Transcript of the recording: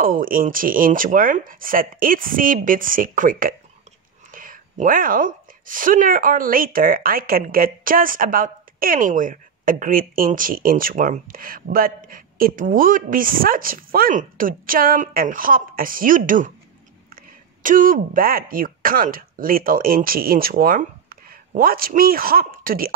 Inchy Inchworm, said Itsy Bitsy Cricket. Well, sooner or later I can get just about anywhere, agreed Inchy Inchworm. But it would be such fun to jump and hop as you do. Too bad you can't, little Inchy Inchworm. Watch me hop to the